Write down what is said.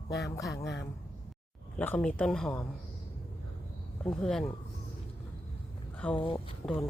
งามค่ะงาม แล้วก็มีต้นหอม เพื่อนๆเขาโดน